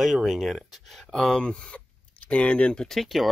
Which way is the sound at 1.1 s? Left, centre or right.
Centre.